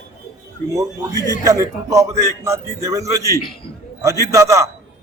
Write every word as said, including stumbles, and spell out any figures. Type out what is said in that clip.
की मो- मोदीजींच्या नेतृत्वामध्ये एकनाथजी, देवेंद्रजी, अजितदादा.